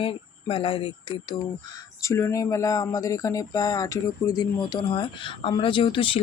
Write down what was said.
মেলায় দেখতে। তো ঝুলনের মেলা আমাদের এখানে প্রায় 18-20 দিন মতন হয়। আমরা যেহেতু ছিলাম।